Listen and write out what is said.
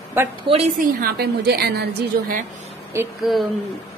But थोड़ी सी यहाँ पे मुझे एनर्जी जो है एक।